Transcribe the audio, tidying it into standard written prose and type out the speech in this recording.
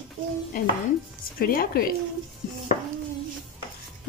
And then it's pretty accurate.